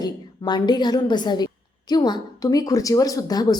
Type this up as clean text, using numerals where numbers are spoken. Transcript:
मांडी घालून बसावे किंवा तुम्ही खुर्चीवर सुद्धा बसू.